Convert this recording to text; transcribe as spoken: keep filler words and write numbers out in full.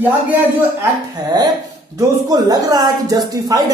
किया गया जो एक्ट है, जो उसको लग रहा है कि जस्टिफाइड।